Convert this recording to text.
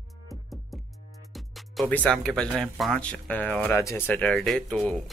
तो अभी शाम के बज रहे हैं 5 और आज है सैटरडे। तो